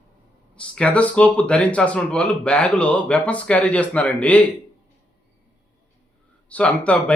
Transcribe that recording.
Stethoscope ధరించాల్సిన వాళ్ళు బ్యాగులో weapons carry చేస్తున్నారండి. సో అంత.